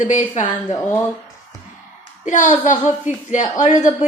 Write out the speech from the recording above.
Beyefendi ol. Biraz daha hafifle arada.